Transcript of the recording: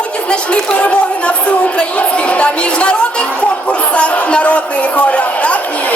Значні перемоги на всеукраїнських та міжнародних конкурсах народної хореографії.